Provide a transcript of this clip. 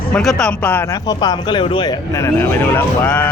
มันก็ตามปลานะเพราะปลามันก็เร็วด้วยอ่ะนั่นๆๆไปดูแล้วว้า